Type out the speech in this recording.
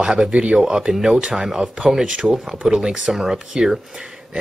I'll have a video up in no time of PwnageTool. I'll put a link somewhere up here.